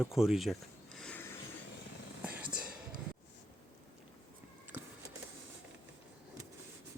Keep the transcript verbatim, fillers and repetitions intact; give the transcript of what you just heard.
Koruyacak. Evet.